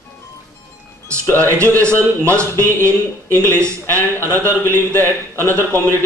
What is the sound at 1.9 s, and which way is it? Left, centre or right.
Speech, right.